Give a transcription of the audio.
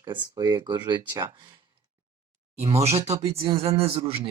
Swojego życia. I może to być związane z różnymi.